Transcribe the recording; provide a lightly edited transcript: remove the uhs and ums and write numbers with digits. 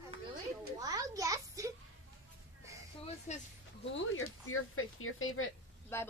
Really? A wild guess. Who was his, who? Your favorite Bible.